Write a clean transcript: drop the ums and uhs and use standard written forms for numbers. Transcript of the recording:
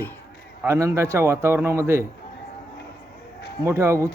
आनंदाच्या वातावरणामध्ये मोठ्या.